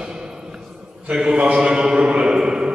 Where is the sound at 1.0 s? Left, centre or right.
Centre.